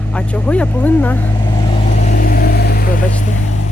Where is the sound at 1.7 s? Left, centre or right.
Left.